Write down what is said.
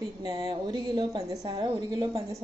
പിന്നെ 1 കിലോ പഞ്ചസാര, 1 കിലോ പഞ്ചസാര.